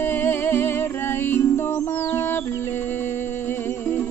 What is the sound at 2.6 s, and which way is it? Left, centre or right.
Music, left.